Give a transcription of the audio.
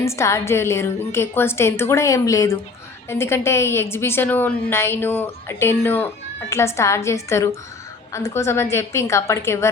Start చేయలేరు. ఇంకెక్కువ strength కూడా ఏం లేదు. ఎందుకంటే ఈ ఎగ్జిబిషన్ 9, 10 అట్లా స్టార్ట్ చేస్తారు. అందుకోసం అని చెప్పి ఇంక అప్పటికి ఎవరు.